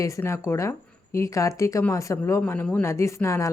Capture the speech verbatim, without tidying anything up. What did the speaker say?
చేసినా కూడా ఈ కార్తీక మాసంలో మనము నదీ స్నానాలు.